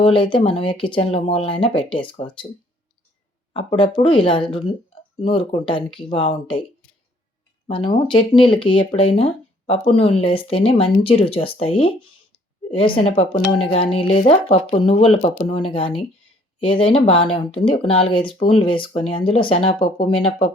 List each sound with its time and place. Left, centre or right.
0.0 s speech: centre
3.5 s speech: centre
7.7 s speech: centre